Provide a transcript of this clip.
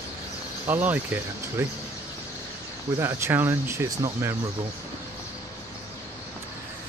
I like it actually. Without a challenge, it's not memorable.